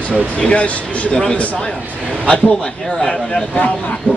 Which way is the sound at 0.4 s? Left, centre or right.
Left.